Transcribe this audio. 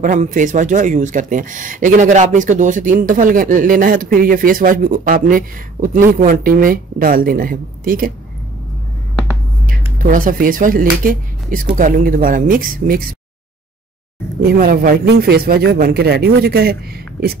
हम face wash जो है यूज़ करते हैं। लेकिन अगर आपने इसको 2 से 3 दफ़ा लेना है तो फिर ये फेस वॉश भी आपने उतनी ही क्वांटिटी में डाल देना है, ठीक है। थोड़ा सा फेस वॉश लेके इसको कर लूँगी दोबारा मिक्स। ये हमारा whitening face wash जो है बन के रेडी हो चुका है। इस